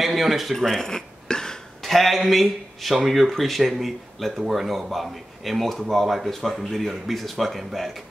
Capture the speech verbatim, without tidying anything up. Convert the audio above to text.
Tag me on Instagram. Tag me, show me you appreciate me, let the world know about me. And most of all, like this fucking video, the beast is fucking back.